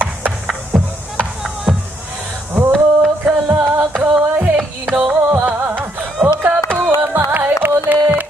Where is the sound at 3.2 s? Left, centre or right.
Right.